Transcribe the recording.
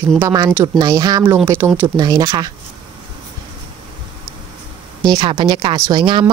ถึงประมาณจุดไหนห้ามลงไปตรงจุดไหนนะคะ นี่ค่ะบรรยากาศสวยงาม